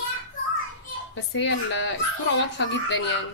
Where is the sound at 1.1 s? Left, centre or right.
Left.